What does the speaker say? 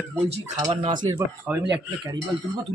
বলছি খাবার না আসলে এরপর সবাই মিলে একটা ক্যারি বল তুলবো।